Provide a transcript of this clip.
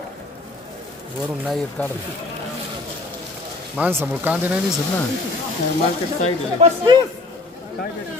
वरून नाही येत काढ, माणसामुळे कांदे नाही दिसत ना. Market side. 35.